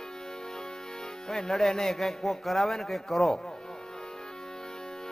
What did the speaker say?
કઈ નડે નહીં, કઈ કોક કરાવે ને કઈ કરો.